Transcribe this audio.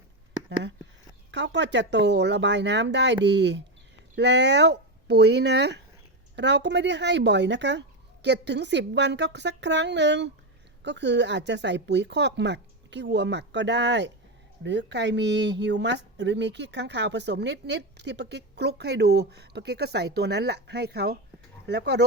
นะ เขาก็จะโตระบายน้ำได้ดี แล้วปุ๋ยนะ เราก็ไม่ได้ให้บ่อยนะคะ7 ถึง 10 วันก็สักครั้งหนึ่ง ก็คืออาจจะใส่ปุ๋ยคอกหมักขี้วัวหมักก็ได้ หรือใครมีฮิวมัส หรือมีขี้ค้างคาวผสมนิดๆที่ปะกิ๊กคลุกให้ดูปะกิ๊กก็ใส่ตัวนั้นแหละให้เขา แล้วก็ร